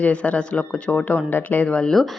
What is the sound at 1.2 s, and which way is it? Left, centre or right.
Speech, left.